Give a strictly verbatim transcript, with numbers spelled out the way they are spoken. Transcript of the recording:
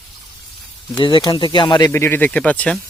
যে যেখান থেকে আমার এই ভিডিওটি দেখতে পাচ্ছেন।